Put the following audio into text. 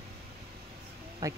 Like